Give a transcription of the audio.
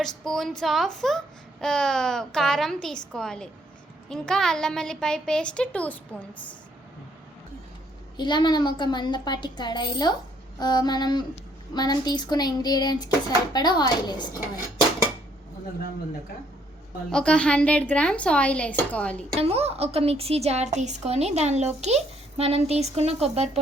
Spoons of కారం తీసుకోవాలి. ఇంకా అల్లం వెల్లిపాయ పేస్ట్ 2 స్పూన్స్. ఇలా మనం ఒక మందపాటి కడాయిలో మనం తీసుకున్న ఇంగ్రీడియంట్స్కి సరిపడా ఆయిల్ వేసుకోవాలి. 100 గ్రాములు ఉందక్క. ఒక 100 గ్రామ్స్ ఆయిల్ వేసుకోవాలి. మనము ఒక మిక్సీ జార్ తీసుకొని దానిలోకి మనం తీసుకున్న కొబ్బరి పొడి.